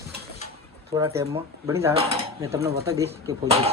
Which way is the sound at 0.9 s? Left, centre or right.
Centre.